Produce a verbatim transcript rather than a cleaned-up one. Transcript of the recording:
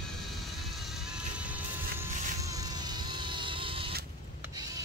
(no speech)